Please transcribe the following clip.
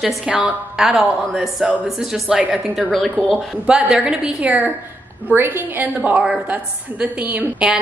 Discount at all on this, so this is just like, I think they're really cool. But they're gonna be here breaking in the bar, that's the theme. And